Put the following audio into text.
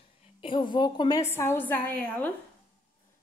Eu vou começar a usar ela.